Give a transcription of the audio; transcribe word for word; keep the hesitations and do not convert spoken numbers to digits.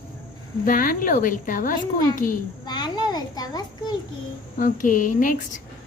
వ్యాన్లో వెళ్తావా స్కూల్కి? వ్యాన్లో వెళ్తావా స్కూల్కి? Okay, next.